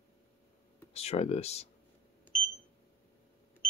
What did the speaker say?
Let's try this.